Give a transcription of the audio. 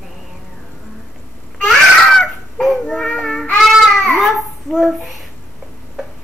Woof, woof.